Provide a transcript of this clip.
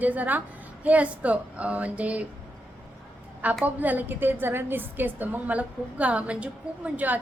जरा हे असतं, म्हणजे आपोआप झालं की ते जरा रिस्की असतं. मग मला खूप म्हणजे खूप म्हणजे.